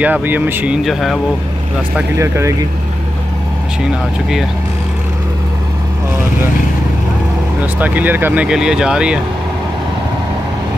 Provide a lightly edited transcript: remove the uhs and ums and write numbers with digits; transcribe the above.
अब ये मशीन जो है वो रास्ता क्लियर करेगी। मशीन आ चुकी है और रास्ता क्लियर करने के लिए जा रही है।